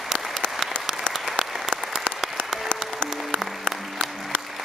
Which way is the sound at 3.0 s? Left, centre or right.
Centre.